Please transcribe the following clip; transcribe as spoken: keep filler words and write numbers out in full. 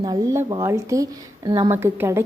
நல்ல வாழ்க்கை நமக்கு கிடை.